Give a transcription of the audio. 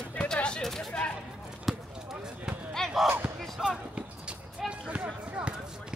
Get that shit. Get that. Hey, get started.